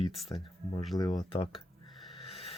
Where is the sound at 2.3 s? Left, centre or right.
Left.